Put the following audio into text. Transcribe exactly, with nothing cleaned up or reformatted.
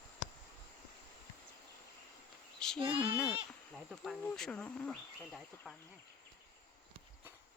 Xia hẳn nữa. Lại tôi pan. Sao nó. Cái đại tôi pan nha.